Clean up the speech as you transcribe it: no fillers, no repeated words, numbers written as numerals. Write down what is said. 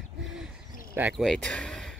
Back, wait.